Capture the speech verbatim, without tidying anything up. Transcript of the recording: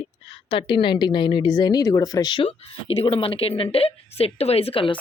Thirteen ninety nine ఈ design. ఇది కూడా ఫ్రెష్. ఇది కూడా మనకేంటంటే set wise colours.